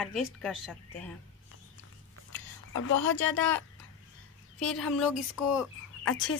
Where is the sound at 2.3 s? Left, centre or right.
Left.